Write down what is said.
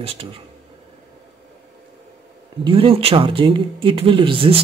During charging, it will resist.